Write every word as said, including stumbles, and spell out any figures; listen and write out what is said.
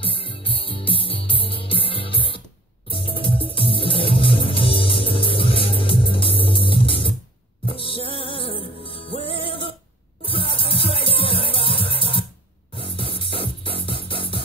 (no speech)